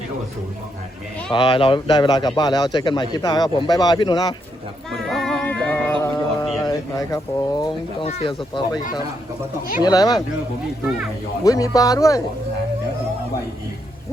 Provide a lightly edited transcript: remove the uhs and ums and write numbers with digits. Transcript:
โลศูนย์ของงานแม่ ไปเราได้เวลากลับบ้านแล้วเจอกันใหม่คลิปหน้าครับผมบ๊ายบายพี่หนูนะ ครับ บ๊ายบายไปครับผมต้องเซียนสตอรี่ครับ มีอะไรบ้าง เด้อผมมีตู้ให้หยอด อุ้ยมีปลาด้วย ของทางเดี๋ยวผมเอาไว้อีก